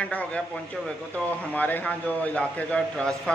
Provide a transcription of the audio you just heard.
घंटा हो गया पहुँचे हुए को। तो हमारे यहाँ जो इलाके का ट्रांसफार्मर।